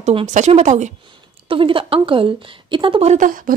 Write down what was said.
तुम सच में बताओगे? तो फिर कहता अंकल इतना तो भरोसा।